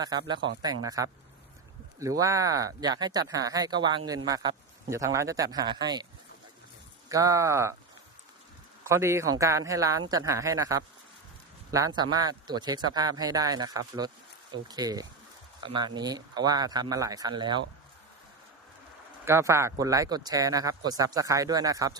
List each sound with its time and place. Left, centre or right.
0.0 s speech: centre
7.1 s speech: centre
8.8 s speech: centre
19.2 s speech: centre